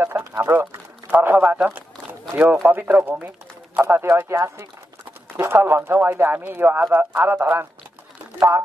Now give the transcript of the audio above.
हाम्रो तर्फबाट यो पवित्र भूमि अर्थात् यो ऐतिहासिक स्थल भन्छौँ। अहिले हामी यो आरा धरान पार्क।